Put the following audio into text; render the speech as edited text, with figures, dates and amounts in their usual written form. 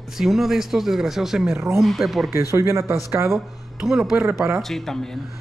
Si uno de estos desgraciados se me rompe porque soy bien atascado, ¿tú me lo puedes reparar? Sí, también.